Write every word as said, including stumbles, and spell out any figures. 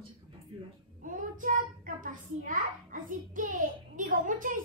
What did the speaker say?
Mucha capacidad. Mucha capacidad, así que digo, mucha.